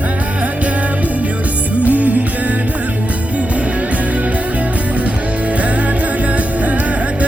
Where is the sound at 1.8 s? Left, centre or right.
Right.